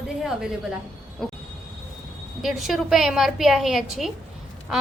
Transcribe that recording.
हे available आहे. 150 रुपये MRP आहे याची.